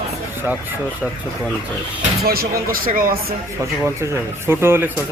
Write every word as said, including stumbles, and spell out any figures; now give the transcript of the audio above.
সাতশো, সাতশো পঞ্চাশ। ছয়শো পঞ্চাশ টাকাও আছে। ছশো পঞ্চাশ হবে ছোটো হলে ছশো।